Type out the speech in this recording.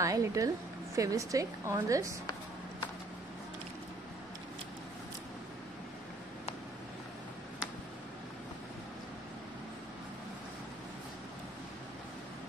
Little Fevistick on this.